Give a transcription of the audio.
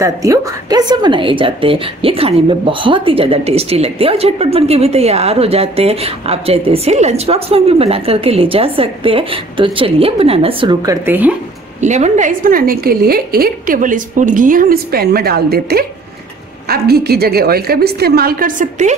बताती हूँ कैसे बनाए जाते हैं। ये खाने में बहुत ही ज़्यादा टेस्टी लगते हैं और झटपट बन के भी तैयार हो जाते हैं। आप चाहे तो इसे लंच बॉक्स में भी बना करके ले जा सकते हैं। तो चलिए बनाना शुरू करते हैं। लेमन राइस बनाने के लिए 1 टेबल स्पून घी हम इस पैन में डाल देते हैं। आप घी की जगह ऑयल का भी इस्तेमाल कर सकते हैं।